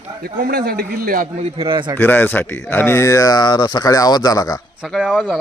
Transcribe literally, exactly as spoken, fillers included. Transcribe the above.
हे कोंबड्यांसाठी किल्ले आतमध्ये फिरायसाठी. फिरायसाठी. आणि अं, सकाळी आवाज झाला का? सकाळी आवाज झाला.